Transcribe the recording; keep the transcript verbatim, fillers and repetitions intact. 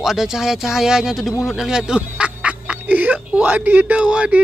Ada cahaya-cahayanya tuh di mulutnya, lihat tuh. Wadidaw, wadidaw.